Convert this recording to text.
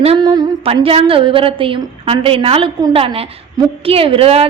தினமும் பஞ்சாங்க விவரத்தையும் அன்றைய நாளுக்கு உண்டான முக்கிய விரத.